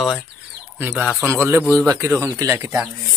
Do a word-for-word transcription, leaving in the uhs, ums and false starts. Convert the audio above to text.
হয় নিবা, ফোন করলে বুঝবা কিরকম কিলা কিতা।